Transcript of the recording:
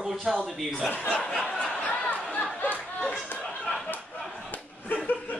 Child abuser.